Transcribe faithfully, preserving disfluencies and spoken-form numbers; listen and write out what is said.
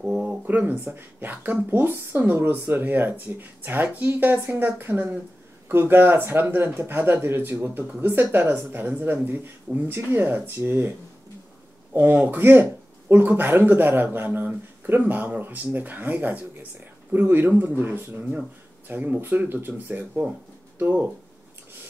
그러면서 약간 보스 노릇을 해야지 자기가 생각하는 그가 사람들한테 받아들여지고 또 그것에 따라서 다른 사람들이 움직여야지 어 그게 옳고 바른 거다라고 하는 그런 마음을 훨씬 더 강하게 가지고 계세요. 그리고 이런 분들일수록요, 자기 목소리도 좀 세고 또.